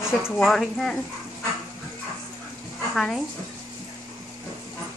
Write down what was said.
Shake the water again. Honey?